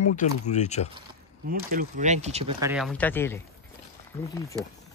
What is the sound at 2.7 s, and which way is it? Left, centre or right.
Speech, centre.